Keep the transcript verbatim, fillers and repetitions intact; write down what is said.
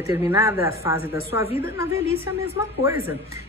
Determinada fase da sua vida, na velhice é a mesma coisa.